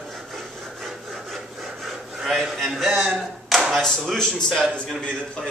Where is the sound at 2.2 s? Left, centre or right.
Centre.